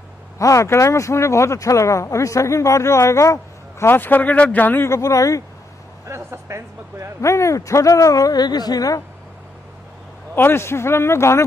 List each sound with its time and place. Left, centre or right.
0.4 s speech: left
3.8 s speech: left
4.8 s speech: left
6.0 s speech: right
7.2 s speech: left
10.3 s speech: left